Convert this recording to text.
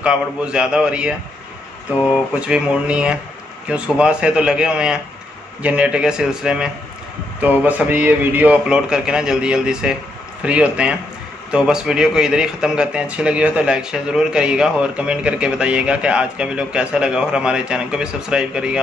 थकावट बहुत ज़्यादा हो रही है, तो कुछ भी मूड नहीं है, क्यों सुबह से तो लगे हुए हैं जनरेटर के सिलसिले में। तो बस अभी ये वीडियो अपलोड करके ना जल्दी जल्दी से फ्री होते हैं। तो बस वीडियो को इधर ही ख़त्म करते हैं। अच्छी लगी हो तो लाइक शेयर ज़रूर करिएगा और कमेंट करके बताइएगा कि आज का वीडियो कैसा लगा, और हमारे चैनल को भी सब्सक्राइब करिएगा।